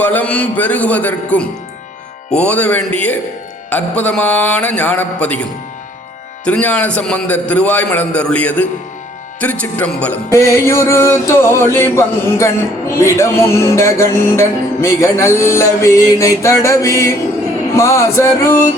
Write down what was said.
பலம் பெருகுவதற்கும் ஓத வேண்டிய அற்புதமான ஞானப்பதிகம். திருஞான சம்பந்தர் திருவாய் மலர்ந்தருளியது. திருச்சிற்றம்பலம். பேயுரு தோழி பங்கன் விடமுண்ட கண்டன் மிக நல்ல வீணை தடவி மாசரு.